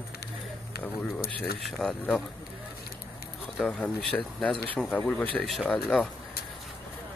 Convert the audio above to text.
قبول باشه ان‌شاءالله. خدا همیشه نذرشون قبول باشه ان‌شاءالله.